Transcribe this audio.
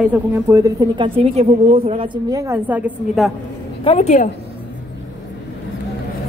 에서 공연 보여드릴 테니까 재밌게 보고 돌아가시면 감사하겠습니다. 가볼게요.